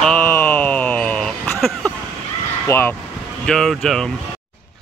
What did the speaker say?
Oh. Wow. Go Dome.